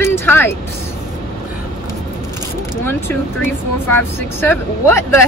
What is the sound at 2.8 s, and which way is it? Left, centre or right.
Speech, centre.